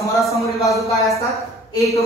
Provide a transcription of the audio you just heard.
समोरासमोरील बाजू काय असतात? एक.